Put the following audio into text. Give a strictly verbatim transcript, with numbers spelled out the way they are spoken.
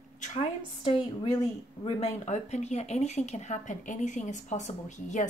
Try and stay really, remain open here. Anything can happen. Anything is possible here. Yes.